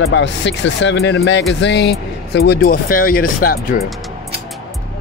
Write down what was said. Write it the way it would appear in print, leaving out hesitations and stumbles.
About 6 or 7 in the magazine, so we'll do a failure to stop drill.